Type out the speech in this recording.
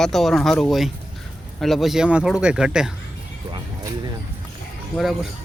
વાતાવરણ સારું હોય એટલે પછી એમાં થોડું કંઈ ઘટે. બરાબર.